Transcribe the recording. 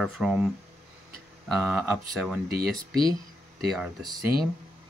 From UP7 DSP, they are the same.